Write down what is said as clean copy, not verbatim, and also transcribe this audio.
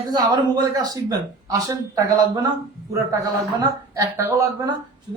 আবার মোবাইলে কাজ শিখবেন, আসেন, টাকা লাগবে না, পুরো টাকা লাগবে না, এক টাকাও লাগবে না, শুধু।